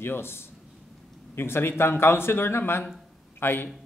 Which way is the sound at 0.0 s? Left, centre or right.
Left.